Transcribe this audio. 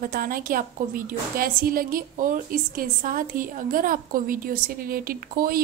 बताना कि आपको वीडियो कैसी लगी। और इसके साथ ही अगर आपको वीडियो से रिलेटेड कोई